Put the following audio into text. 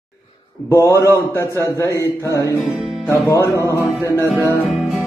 باران تا څه تی تایو تا باران نده.